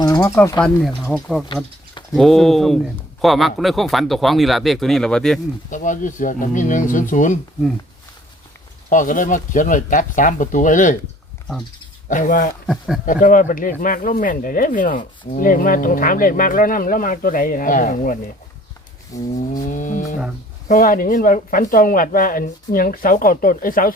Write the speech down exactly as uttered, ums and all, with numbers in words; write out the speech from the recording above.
เขาก็ฟันเนี่ยเขาก็ก็ โอ้ พ่อมักในความฝันตัวของนี่ล่ะเลขตัวนี้ล่ะว่าติ แต่ว่าอยู่เสือก็มีหนึ่งศูนย์ศูนย์ อืม พ่อก็เลยมาเขียนไว้จับสามประตูไว้เลย ครับ แต่ว่าแต่ว่าเป็นเลขมากแล้วแม่นแต่เด้พี่น้องเลขมากต้องถามเลขมากแล้วนํแล้วมาตัวไหนนะพี่น้องงวดนี้ อืม ครับ เพราะว่าอย่างนี้ว่าฝันตองวัดว่าอันหยังเสาเก่าต้นไอ้เสา